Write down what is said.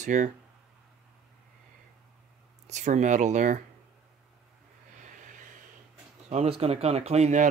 Here. It's for metal there. So I'm just going to kind of clean that